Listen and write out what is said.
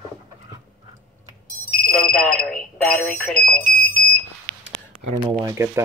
Low battery, battery critical. I don't know why I get that.